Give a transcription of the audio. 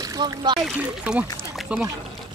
សុំមកសុំមក។